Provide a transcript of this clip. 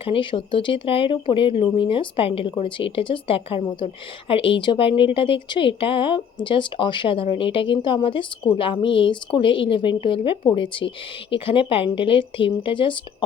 এখানে সত্যজিৎ রায়ের উপরে লুমিনাস প্যান্ডেল করেছে, এটা জাস্ট দেখার মতন। আর এই যে প্যান্ডেলটা দেখছো, এটা জাস্ট অসাধারণ। এটা কিন্তু আমাদের স্কুল, আমি এই স্কুলে 11-12-এ পড়েছি। এখানে প্যান্ডেলের থিমটা জাস্ট।